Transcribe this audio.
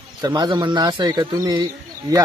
तर माझं म्हणणं असं आहे का तुम्ही या.